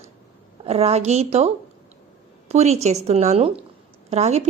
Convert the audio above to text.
రాగితో పూరి చేస్తున్నాను. రాగి.